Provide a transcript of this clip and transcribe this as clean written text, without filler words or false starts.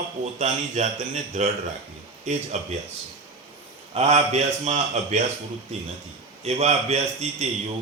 પોતાની જાતને દ્રઢ રાખવી એ જ અભ્યાસ છે. આ અભ્યાસમાં અભ્યાસ વૃત્તિ નથી. એવા અભ્યાસથી તે યોગ.